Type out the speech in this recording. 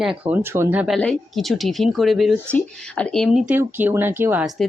এখন সন্ধ্যাবেলায় কিছু টিফিন করে বেরোচ্ছি, আর এমনিতেও কেউ না কেউ আসতে।